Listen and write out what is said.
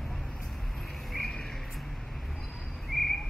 (no speech)